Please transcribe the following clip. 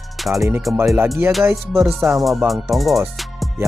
Kali ini kembali lagi ya guys bersama Bang Tonggos.